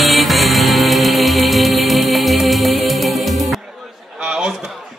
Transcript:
Her husband.